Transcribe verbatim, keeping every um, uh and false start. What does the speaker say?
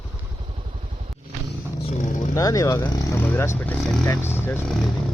So ನಾನಿವಾಗ ನಮ್ಮ Virajpet scent ons church ಮುಂದಿದ್ದೀನಿ.